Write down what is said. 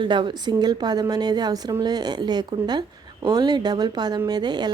Single పాదం అనేది అవసరం లేకుండా ఓన్లీ డబుల్ పాదం మీదే ఎలా.